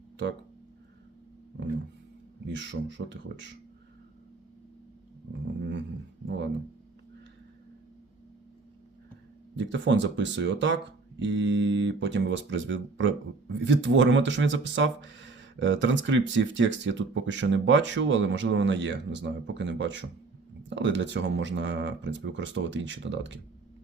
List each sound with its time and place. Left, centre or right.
2.6 s speech: right
5.3 s a sound: right
6.2 s speech: right
9.6 s speech: right